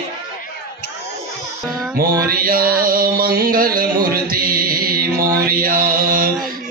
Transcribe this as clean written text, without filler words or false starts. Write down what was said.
Morya Mangal Murti Morya.